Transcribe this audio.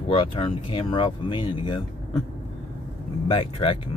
Where I turned the camera off a minute ago. Backtracking.